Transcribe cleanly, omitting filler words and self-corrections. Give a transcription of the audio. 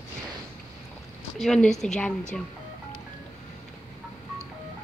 Showing this to Javin too.